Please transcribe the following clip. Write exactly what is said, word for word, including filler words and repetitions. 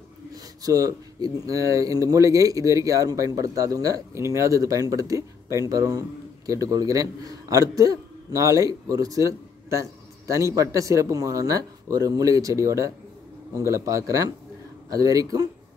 So இந்த மூலிகை இது வரைக்கும் யாரும் பயன்படுத்தாதவங்க இனிமையாவது இது பயன்படுத்தி பயன்பெறும் கேட்டுக்கொள்கிறேன். அடுத்து நாளை ஒரு சிறு த தனிப்பட்ட சிறப்புமான ஒரு மூலிகை செடியோட உங்களை பார்க்குறேன். அது வரைக்கும்.